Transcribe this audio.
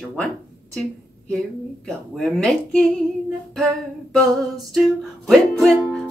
1, 2, here we go. We're making a purple stew. Whip, whip.